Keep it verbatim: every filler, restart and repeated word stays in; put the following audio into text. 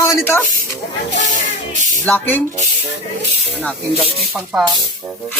Pangalan nito? Blocking? Anaking daw ito pang pa.